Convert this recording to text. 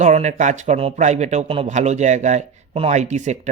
ধরনের কাজকর্ম, প্রাইভেটেও কোনো ভালো জায়গায়, কোনো IT sector.